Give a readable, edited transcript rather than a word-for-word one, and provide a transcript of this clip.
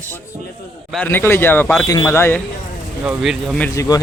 બહાર નીકળી ગયા, હવે પાર્કિંગમાં જઈએ. વીર હમીરજી ગોહિલ.